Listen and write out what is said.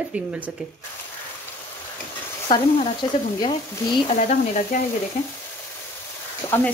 Free में मिल सके। सालन हमारा अच्छे से भुन गया है, घी अलहदा होने लग गया है, ये देखें। तो अब मैं।